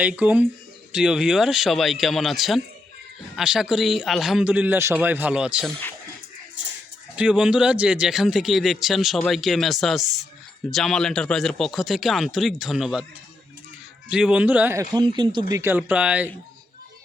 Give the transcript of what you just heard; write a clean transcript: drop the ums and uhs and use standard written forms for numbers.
আলাইকুম প্রিয় ভিউয়ার, সবাই কেমন আছেন? আশা করি আলহামদুলিল্লাহ সবাই ভালো আছেন। প্রিয় বন্ধুরা, যে যেখান থেকেই দেখছেন সবাইকে মেসার্স জামাল এন্টারপ্রাইজের পক্ষ থেকে আন্তরিক ধন্যবাদ। প্রিয় বন্ধুরা, এখন কিন্তু বিকাল প্রায়